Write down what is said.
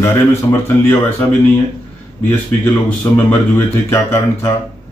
भंडारे में समर्थन लिया वैसा भी नहीं है। बीएसपी के लोग उस समय मर्ज हुए थे, क्या कारण था?